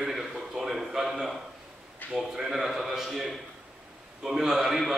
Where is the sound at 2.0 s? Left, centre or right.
Left.